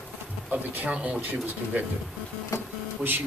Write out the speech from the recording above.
of the count on which she was convicted. Was she